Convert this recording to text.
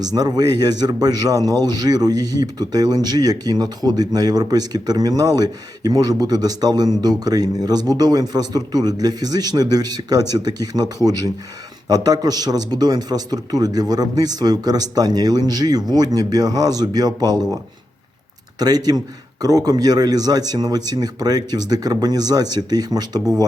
З Норвегії, Азербайджану, Алжиру, Єгипту та LNG, який надходить на європейські термінали і може бути доставлений до України. Розбудова інфраструктури для фізичної диверсифікації таких надходжень, а також розбудова інфраструктури для виробництва і використання LNG, водню, біогазу, біопалива. Третім кроком є реалізація інноваційних проєктів з декарбонізації та їх масштабування.